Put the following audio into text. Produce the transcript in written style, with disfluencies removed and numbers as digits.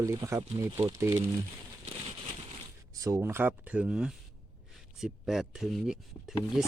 ลิฟนะครับ มีโปรตีน สูงนะครับถึง 18 ถึง